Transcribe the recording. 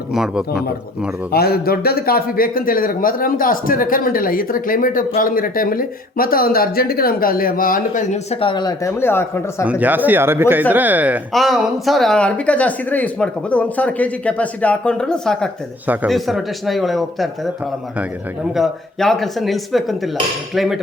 ಮಾಡ್ಬೋದು, ಮಾಡ್ಬೋದು, ಮಾಡ್ಬೋದು. ಅದು ದೊಡ್ಡದು ಕಾಫಿ ಬೇಕಂತ ಹೇಳಿದ್ರೆ ಮಾತ್ರ ನಮ್ಗೆ ಅಷ್ಟು ರಿಕ್ವೈರ್ಮೆಂಟ್ ಇಲ್ಲ. ಈ ಥರ ಕ್ಲೈಮೇಟ್ ಪ್ರಾಬ್ಲಮ್ ಇರೋ ಟೈಮಲ್ಲಿ ಮತ್ತು ಒಂದು ಅರ್ಜೆಂಟ್ಗೆ ನಮ್ಗೆ ಅಲ್ಲಿ ಹಣ್ಣು ಕಾಯಿ ನಿಲ್ಸೋಕ್ಕಾಗಲ್ಲ ಟೈಮಲ್ಲಿ ಹಾಕೊಂಡ್ರೆ ಸಾಕು. ಜಾಸ್ತಿ ಅರಬಿಕಾ ಇದ್ರೆ. 1000 ಅರ್ಬಿಕಾ ಜಾಸ್ತಿ ಇದ್ರೆ ಯೂಸ್ ಮಾಡ್ಕೋಬೋದು. 1000 ಕೆಜಿ ಕೆಪಾಸಿಟಿ ಹಾಕೊಂಡ್ರೂ ಸಾಕಾಗ್ತದೆ. ಸಾಕಾಗುತ್ತೆ. ದಿವಸ ರೊಟೇಷನ್ ಆಗಿ ಒಳಗೆ ಹೋಗ್ತಾ ಇರ್ತದೆ, ಪ್ರಾಬ್ಲಮ್ ಆಗ್ತದೆ. ನಮ್ಗೆ ಯಾವ ಕೆಲಸ ನಿಲ್ಲಿಸ್ಬೇಕಂತಿಲ್ಲ ಕ್ಲೈಮೇಟ್.